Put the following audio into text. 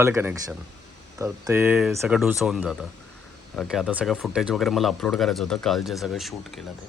Connection, तर ते सगळं ढूस होऊन जातं. ओके, आता सगळं फुटेज वगैरे मला अपलोड करायचं होतं काल जे सगळं शूट केलं ते.